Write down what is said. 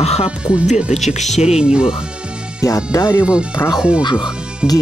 охапку веточек сиреневых и одаривал прохожих.